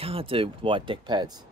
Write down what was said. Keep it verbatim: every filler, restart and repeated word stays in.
Can't do white deck pads.